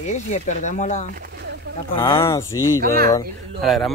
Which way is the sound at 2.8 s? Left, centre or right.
Right.